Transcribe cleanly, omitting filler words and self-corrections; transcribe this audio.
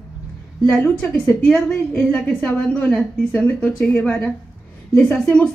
La lucha que se pierde es la que se abandona, dice Ernesto Che Guevara. Les hacemos